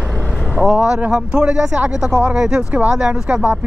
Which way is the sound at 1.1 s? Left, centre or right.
Centre.